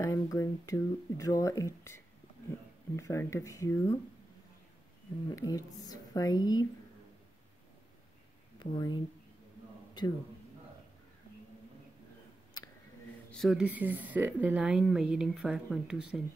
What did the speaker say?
I'm going to draw it in front of you. It's 5.2. So this is the line measuring 5.2 cm.